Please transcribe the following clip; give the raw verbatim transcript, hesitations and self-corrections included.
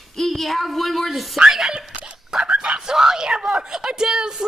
You have one more to say. I got I did.